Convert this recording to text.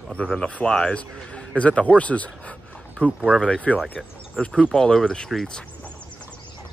Other than the flies, is that the horses poop wherever they feel like it. There's poop all over the streets.